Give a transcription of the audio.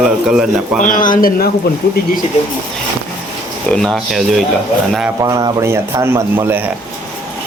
કલરના પાણા. પાણા અંદર નાખું પણ તૂટી જશે ડબ્બું. તો નાખે, જોઈ લો. અને આ પાણા આપણે અહીંયા થાનમાં જ મળે છે.